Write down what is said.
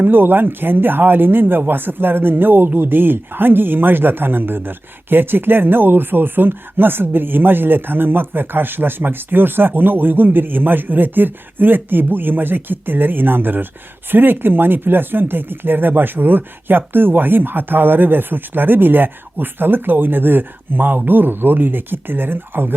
Olan kendi halinin ve vasıflarının ne olduğu değil, hangi imajla tanındığıdır. Gerçekler ne olursa olsun nasıl bir imaj ile tanınmak ve karşılaşmak istiyorsa ona uygun bir imaj üretir, ürettiği bu imaja kitleleri inandırır. Sürekli manipülasyon tekniklerine başvurur, yaptığı vahim hataları ve suçları bile ustalıkla oynadığı mağdur rolüyle kitlelerin algılarına